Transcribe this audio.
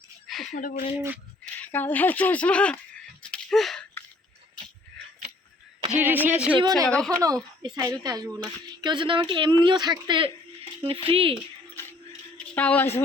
চশমাটা পরে নেবো। কালার চশমা। সিঁড়ি শেষ হচ্ছে জীবনে না ভাই। কখনো এই সাইডে আসবো না। কেউ যদি আমাকে এমনিও থাকতে মানে ফ্রি, তাও আসবো।